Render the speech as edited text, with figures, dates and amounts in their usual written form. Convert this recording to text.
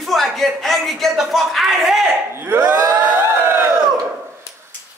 Before I get angry, get the fuck out of here! Yeah!